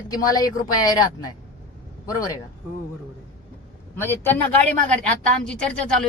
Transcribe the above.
की मला एक रुपया राहत नाही, बरोबर आहे का? हो, बरोबर आहे. म्हणजे त्यांना गाडी माघारी, आता आमची चर्चा चालू.